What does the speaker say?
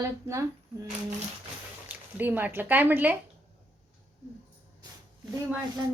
ना डी मार्टला. काय म्हटले? डी मार्टला.